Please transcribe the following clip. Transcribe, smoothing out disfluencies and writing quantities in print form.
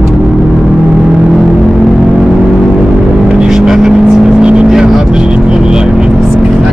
Wenn die Sperre, dann zieht das Auto derartig in die Kurve rein. Das ist krank.